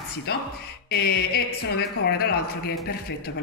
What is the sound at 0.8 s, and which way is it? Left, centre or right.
Mantra, left.